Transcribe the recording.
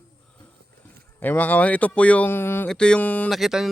Ay mga kawan, ito yung nakita.